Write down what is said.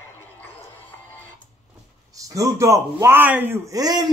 Snoop Dogg, why are you in